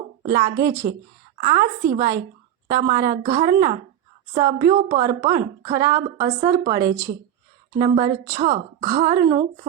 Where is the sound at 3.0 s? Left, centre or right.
Right.